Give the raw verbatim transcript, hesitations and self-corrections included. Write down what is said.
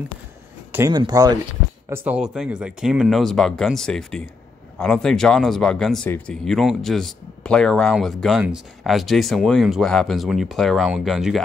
Cayman probably, that's the whole thing, is that Cayman knows about gun safety. I don't think John knows about gun safety. You don't just play around with guns. Ask Jason Williams what happens when you play around with guns. You can